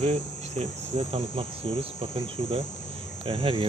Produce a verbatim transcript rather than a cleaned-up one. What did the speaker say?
İşte size tanıtmak istiyoruz. Bakın şurada her yer.